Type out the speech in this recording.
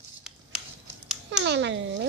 ทำไมมันไม่